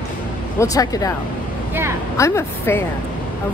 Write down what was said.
We'll check it out. Yeah. I'm a fan of